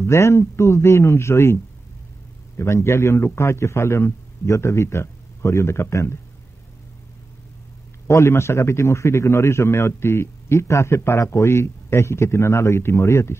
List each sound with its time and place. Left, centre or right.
0.0 s a man's voice: left
8.1 s a man's voice: left